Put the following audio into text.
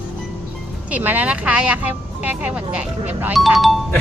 ฉีดมาแล้วนะคะยาแก้ไข้หวัดใหญ่เรียบร้อยค่ะ